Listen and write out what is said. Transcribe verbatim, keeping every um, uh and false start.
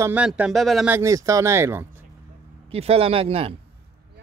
Mentem be vele, megnézte a nejlont. Kifele meg nem.